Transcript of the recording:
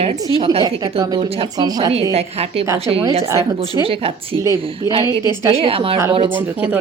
সকাল থেকে তো দৌড়ঝাঁপ কম হয়নি, তাই খাটে বসে রিল্যাক্স এখন বসে বসে খাচ্ছি। লেবু। বিরিয়ানির টেস্ট আসলে আমার বড় বোন ফোন।